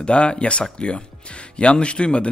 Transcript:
Da yasaklıyor. Yanlış duymadınız.